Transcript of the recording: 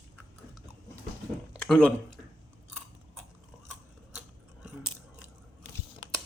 หล่น